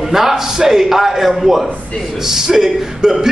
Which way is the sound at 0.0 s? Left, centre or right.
Centre.